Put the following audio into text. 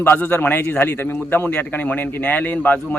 बाजू जर म्हणायची झाली तर मी मुद्दामून या ठिकाणी म्हणेन की न्यायालयीन बाजू.